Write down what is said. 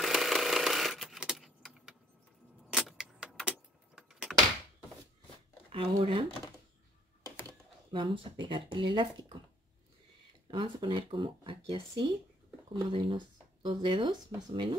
Ahora vamos a pegar el elástico. Lo vamos a poner como aquí así, como de unos 2 dedos más o menos.